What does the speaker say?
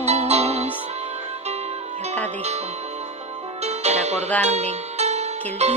Y acá dejo para acordarme que el día